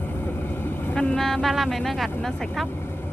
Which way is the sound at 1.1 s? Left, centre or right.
Centre.